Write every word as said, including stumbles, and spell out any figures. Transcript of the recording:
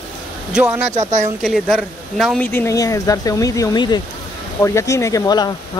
जो आना चाहता है उनके लिए दर नाउमीदी नहीं है, इस दर से उम्मीद ही उम्मीद है और यकीन है कि मौला।